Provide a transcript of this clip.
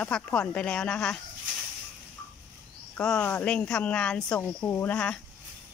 พักผ่อนไปแล้วนะคะ ก็เร่งทำงานส่งครูนะคะ